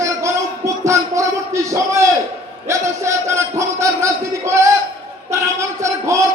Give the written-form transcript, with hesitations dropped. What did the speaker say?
গণ অভ্যুত্থান পরবর্তী সময়ে এদেশে যারা ক্ষমতার রাজনীতি করে তারা মানুষের ঘর।